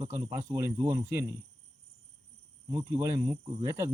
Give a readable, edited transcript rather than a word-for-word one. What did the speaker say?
પ્રકારનું પાછું વળીને જોવાનું છે નહીં. મુઠ્ઠી વળીને મૂક વહેતા જ.